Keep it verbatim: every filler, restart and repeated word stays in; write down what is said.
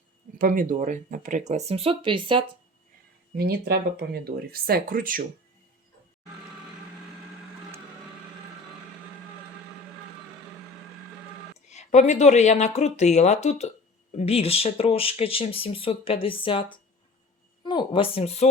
Помідори, наприклад. сімсот п'ятдесят мені треба помідорів. Все, кручу. Помідори я накрутила. Тут більше трошки, ніж сімсот п'ятдесят. Ну, вісімсот.